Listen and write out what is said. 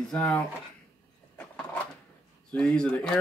These out. So these are the air.